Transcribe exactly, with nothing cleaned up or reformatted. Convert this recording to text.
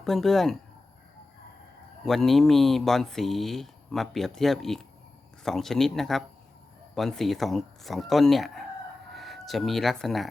เพื่อนๆ วันนี้มีบอนสีมาเปรียบเทียบอีก สองชนิดนะครับ บอนสีสองสองต้นเนี่ย จะมีลักษณะ